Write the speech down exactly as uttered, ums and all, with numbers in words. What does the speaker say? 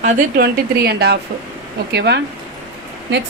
அது twenty three and half, ஓகேவா? Next.